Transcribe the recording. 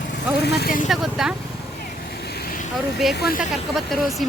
ಅವ್ರು ಮತ್ತೆ ಎಂತ ಗೊತ್ತಾ, ಅವರು ಬೇಕು ಅಂತ ಕರ್ಕೊಬತ್ತಾರೋ.